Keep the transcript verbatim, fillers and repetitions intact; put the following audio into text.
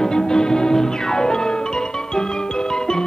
(no speech)